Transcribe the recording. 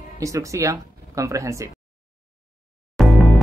instruksi yang komprehensif.